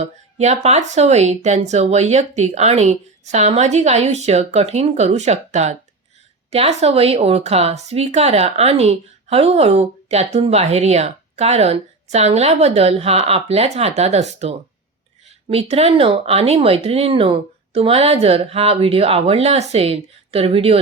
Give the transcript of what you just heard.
या 5 सवयी त्यांचं वैयक्तिक आणि सामाजिक आयुष्य कठीण करू शकतात. त्या सवयी ओळखा, स्वीकारा आणि हळूहळू त्यातून बाहेर या, कारण चांगला बदल हा आपल्याच हातात असतो. मित्रांनो आणि मैत्रिणींनो, तुम्हाला जर हा व्हिडिओ आवडला असेल तर व्हिडिओ.